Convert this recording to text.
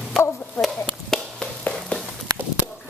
Over with it.